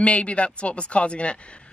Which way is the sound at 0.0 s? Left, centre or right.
Left.